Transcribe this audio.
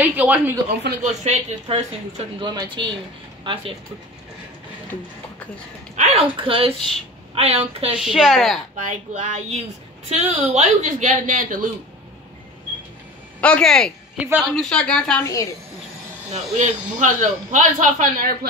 You can watch me go. I'm gonna go straight to this person who's trying to join my team. I said, I don't cuss. I don't cuss. Shut up. Like I used to. Why you just got it down to loot? Okay. He found a new shotgun. Time to end it. No, we because of find the airplane.